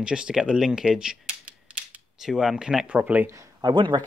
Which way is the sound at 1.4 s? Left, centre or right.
Right.